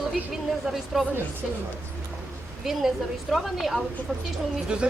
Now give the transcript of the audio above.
Чоловік, він не зареєстрований в селі. Він не зареєстрований, але по фактичному місцю.